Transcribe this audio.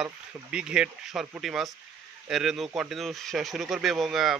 Big head সরপুঁটি মাছ এর রেণু continue শুরু করবে এবং।